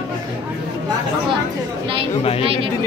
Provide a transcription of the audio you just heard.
9।